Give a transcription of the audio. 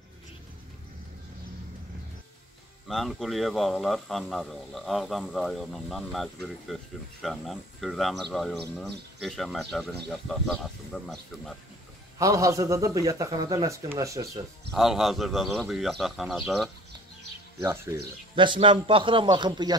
Mən Quliyev Ağlar Xanlaroğlu, Ağdam rayonundan məcburi köçkün düşəndən Kürdəmir rayonunun Peşə məktəbinin yataqxanasında məskunlaşmışam. Hal-hazırda da bu yataqxanada məskunlaşırsınız. Hal-hazırda da bu yataqxanada yaşayırıq. Bəs mən baxıram, baxın bu.